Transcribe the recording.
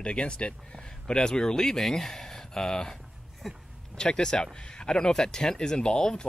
Against it. But as we were leaving, check this out. I don't know if that tent is involved.